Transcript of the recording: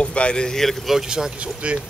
Of bij de heerlijke broodjeszaakjes op de